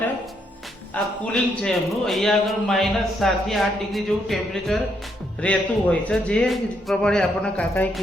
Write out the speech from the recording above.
આ કુલિંગ છે એમનું. અહીંયા આગળ -7થી 8 ડિગ્રી જેવું ટેમ્પરેચર રહેતું હોય છે, જે પ્રમાણે આપણને કાકાએ.